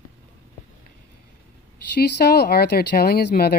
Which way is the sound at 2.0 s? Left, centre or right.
Left.